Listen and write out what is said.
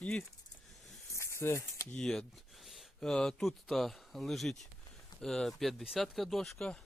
І все є. Тут лежить 50 дошка.